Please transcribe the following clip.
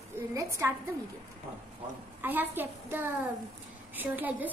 Let's start the video. I have kept the shirt like this.